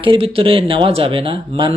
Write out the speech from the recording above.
নাকের ভিতরে নেওয়া যাবে না।